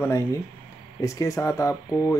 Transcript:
बनाएंगे। इसके साथ आपको।